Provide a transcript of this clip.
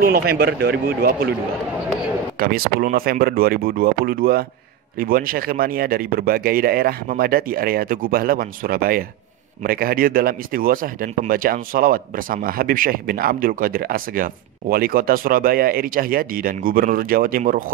November 2022. Kamis 10 November 2022, ribuan Syekhermania dari berbagai daerah memadati area Tugu Pahlawan Surabaya. Mereka hadir dalam istighosah dan pembacaan sholawat bersama Habib Syekh bin Abdul Qadir Assegaf. Wali Kota Surabaya Eri Cahyadi dan Gubernur Jawa Timur.